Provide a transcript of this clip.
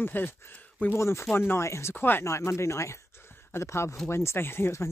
Jumpers. We wore them for one night. It was a quiet night, Monday night at the pub, or Wednesday, I think it was Wednesday.